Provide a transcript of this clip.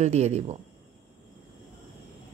দিয়ে দিব।